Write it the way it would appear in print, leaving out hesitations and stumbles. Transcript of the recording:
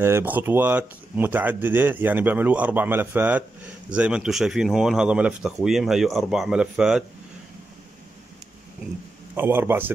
بخطوات متعددة، يعني بيعملوه 4 ملفات زي ما أنتم شايفين هون. هذا ملف تقويم، هي 4 ملفات أو 4.